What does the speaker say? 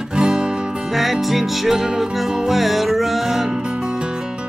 19 children with nowhere to run.